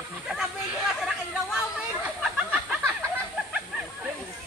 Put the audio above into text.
Sasabihin ko nga sa kanila, wow, babe!